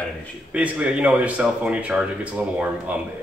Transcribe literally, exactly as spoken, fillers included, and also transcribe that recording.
An issue. Basically, you know, with your cell phone, your charger gets a little warm. Um,